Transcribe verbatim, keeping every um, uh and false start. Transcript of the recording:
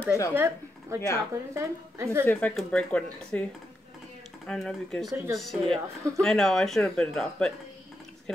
Biscuit with yeah. chocolate inside. Let me see if I can break one. See? I don't know if you guys can see it. Off. I know, I should have bit it off, but.